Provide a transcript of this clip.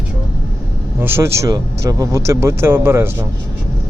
Що? Ну що, треба бути обережним.